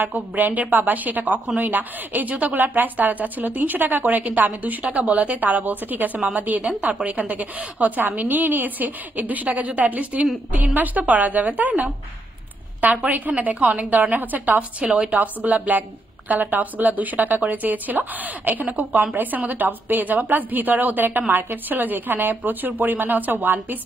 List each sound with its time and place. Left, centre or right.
0.0 s a woman's voice: right
14.9 s speech: centre
15.1 s a woman's voice: right